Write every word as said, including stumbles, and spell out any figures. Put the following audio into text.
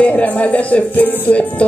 Derramar de su espíritu en